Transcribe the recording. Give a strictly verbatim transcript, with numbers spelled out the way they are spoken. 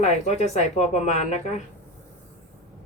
ไหร่ก็จะใส่พอประมาณนะคะ